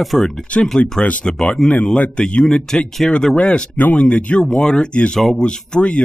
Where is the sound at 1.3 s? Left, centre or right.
Centre.